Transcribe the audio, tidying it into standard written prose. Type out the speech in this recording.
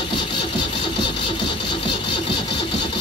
(no speech)